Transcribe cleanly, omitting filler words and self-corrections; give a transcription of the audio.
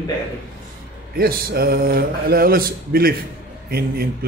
Yes, I always believe in.